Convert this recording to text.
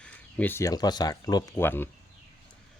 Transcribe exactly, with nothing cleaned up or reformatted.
มีเสียงภาษากรบกวน